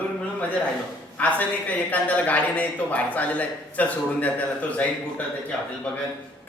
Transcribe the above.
मिळून मध्ये राहिलो. असं नाही का एखाद्याला गाडी नाही, तो बाहेर चाललेला आहे, चल सोडून द्या त्याला, तो जाईल कुठं, त्याची हॉटेल बघेल.